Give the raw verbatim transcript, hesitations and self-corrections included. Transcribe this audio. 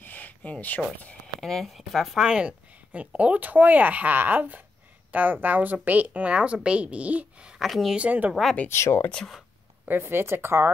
In the shorts. And then if I find an, an old toy I have that, that was a ba- when I was a baby, I can use it in the rabbit shorts. Or if it's a car.